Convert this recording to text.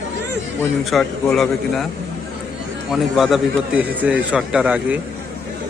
Winning shot goal হবে কিনা। অনেক বাধা বিপত্তি এসেছে এই শটটার আগে।